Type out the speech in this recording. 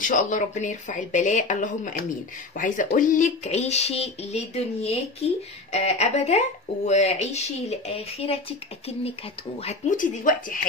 شاء الله ربنا يرفع البلاء، اللهم امين. وعايزه أقول لك عيشي لدنياكي ابدا، وعيشي لاخرتك اكنك هتموتي دلوقتي.